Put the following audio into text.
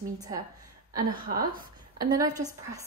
And then I've just pressed